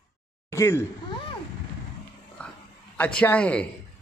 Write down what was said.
निखिल, अच्छा है।